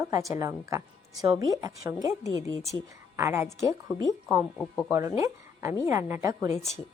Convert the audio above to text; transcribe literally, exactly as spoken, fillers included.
কাঁচা লঙ্কা, সবই একসঙ্গে দিয়ে দিয়েছি। আর আজকে খুবই কম উপকরণে আমি রান্নাটা করেছি।